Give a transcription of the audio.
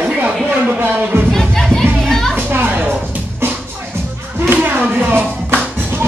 We got Born to Battle versus B Style. 3 rounds, y'all.